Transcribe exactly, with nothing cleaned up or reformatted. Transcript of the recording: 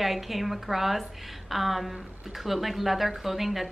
I came across um, like leather clothing that